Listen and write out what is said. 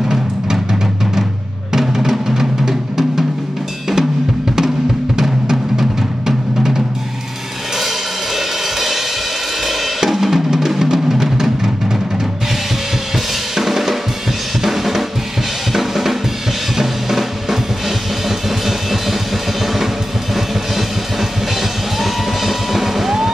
(no speech)